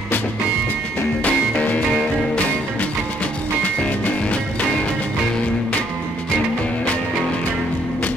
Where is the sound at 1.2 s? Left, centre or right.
Left.